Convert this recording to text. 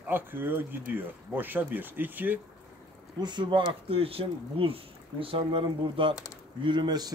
Akıyor gidiyor. Boşa bir. İki, bu su aktığı için buz. İnsanların burada yürümesi.